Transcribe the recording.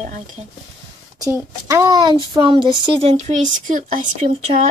I can think. And from the season 3 Scoop ice cream truck.